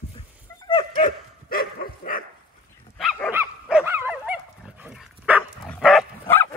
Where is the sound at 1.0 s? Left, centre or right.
Left.